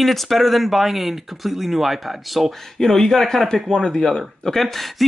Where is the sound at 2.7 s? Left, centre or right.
Centre.